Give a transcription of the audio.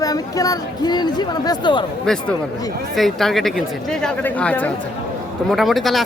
আমি কেনার কিনে নিয়েছি, মানে বেচতে পারবো। বেচতেও পারবেন, সেই টার্গেটে কিনছেন। সেই টার্গেটে কিনছি। আচ্ছা, তো মোটামুটি তাহলে।